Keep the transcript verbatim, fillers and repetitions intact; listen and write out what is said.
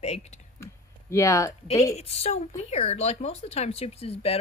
Baked. Yeah, they, It, it's so weird. Like, most of the time, soups is better.